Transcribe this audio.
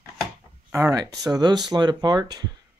Alright, so those slide apart.